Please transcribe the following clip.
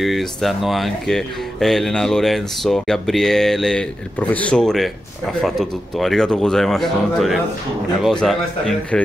Stanno anche Elena, Lorenzo, Gabriele, il professore ha fatto tutto. Arigato gozaimasu, una cosa incredibile.